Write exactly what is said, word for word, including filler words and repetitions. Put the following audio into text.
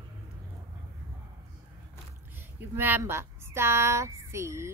You remember, star seed.